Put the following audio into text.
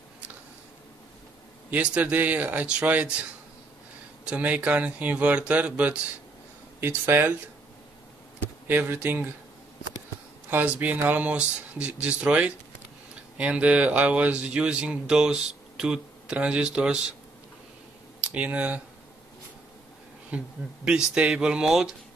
Yesterday I tried to make an inverter, but it failed. Everything has been almost destroyed, and I was using those two transistors in a bistable mode.